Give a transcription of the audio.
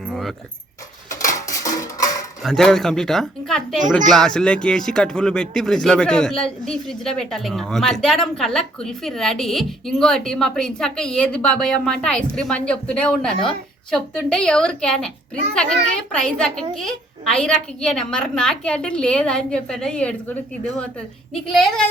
Okay, అంతే కదా, కంప్లీటా? ఇంకా అంతే. ఇప్పుడు గ్లాసుల్లోకి వేసి కట్టుపులు పెట్టి ఫ్రిడ్జ్ లో పెట్టేది. డీ ఫ్రిడ్జ్ లో పెట్టాలి ఇంకా. మధ్యాహ్నం కల్లా కుల్ఫీ రెడీ. ఇంకోటి మా ప్రిన్స్ అక్క ఏది బాబాయ్ అమ్మ అంటే ఐస్ క్రీమ్ అని చెప్తూనే ఉన్నాను. చెప్తుంటే ఎవరికైనా ప్రిన్స్ అక్కకి, ప్రైజ్ అక్కకి, ఐరక్కకి అని, మరి నాకే అంటే లేదా అని చెప్పాను. ఏడుచుకుంటూ తిండిపోతుంది. నీకు లేదు కదా.